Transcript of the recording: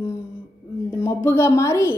మబ్బుగా మారి.